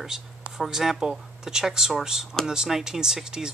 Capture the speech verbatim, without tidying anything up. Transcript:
For example, the check source on this nineteen sixties.